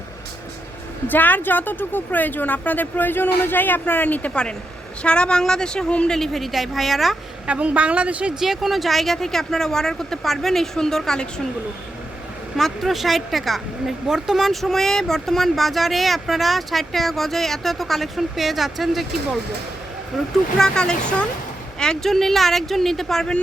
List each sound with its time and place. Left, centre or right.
1.0 s a woman's voice: left
5.0 s speech: centre
6.1 s speech: centre
7.4 s a woman's voice: right
8.4 s speech: centre
12.5 s speech: centre
20.1 s speech: centre